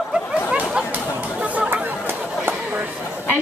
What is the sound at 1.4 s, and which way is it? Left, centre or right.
Chatter, right.